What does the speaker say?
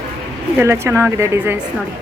ಇದೆಲ್ಲ ಚೆನ್ನಾಗಿದೆ ಡಿಸೈನ್ಸ್ ನೋಡಿ.